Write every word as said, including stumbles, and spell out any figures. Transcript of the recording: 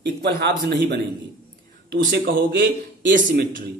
Equal halves नहीं बनेंगे, तो उसे कहोगे एसिमेट्री।